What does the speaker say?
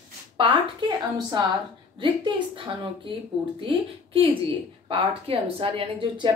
पाठ के अनुसार रिक्त स्थानों की पूर्ति कीजिए। पाठ के अनुसार यानी जो